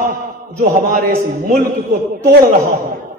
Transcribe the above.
जो हमारे इस मुल्क को तोड़ रहा हो।